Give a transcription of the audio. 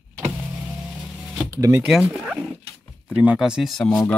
Demikian, terima kasih, semoga.